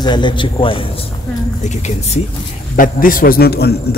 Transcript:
Electric wires, like you can see, but this was not on.